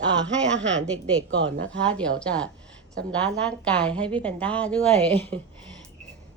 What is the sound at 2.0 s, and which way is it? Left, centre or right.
Speech, centre.